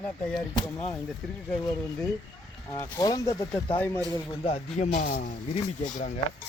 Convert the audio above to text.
என்ன தயாரிக்கிறோம்னா, இந்த திருக்கு கருவாடு வந்து குழந்தை பெற்ற தாய்மார்களுக்கு வந்து அதிகமாக விரும்பி கேட்குறாங்க.